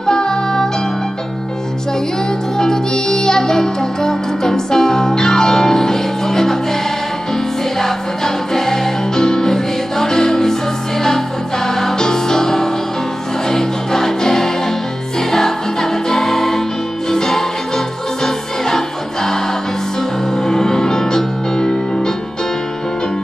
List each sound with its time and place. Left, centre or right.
0.0 s music: left
2.5 s music: centre